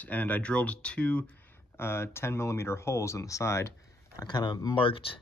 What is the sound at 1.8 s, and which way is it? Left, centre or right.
Speech, left.